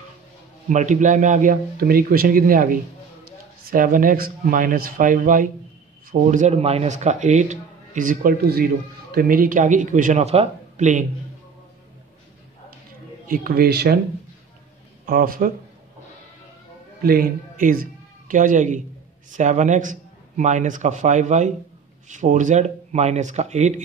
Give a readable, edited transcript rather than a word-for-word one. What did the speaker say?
Multiply में आ गया, तो मेरी इक्वेशन कितनी आ गई, 7x minus 5y 4z minus का 8 is equal to 0। तो मेरी क्या आ गई equation of a plane, equation of plane is क्या आ जाएगी, 7x minus का 5y 4z minus का 8।